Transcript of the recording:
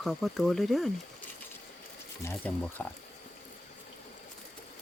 เขาพอโตเลยเด้อนี่ นะจังบ่ขาด